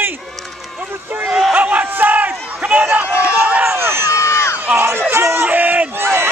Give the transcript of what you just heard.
Number 3. Oh, outside! Come on up! Come on up! Oh, Julian!